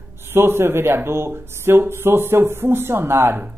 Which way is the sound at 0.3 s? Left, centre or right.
Right.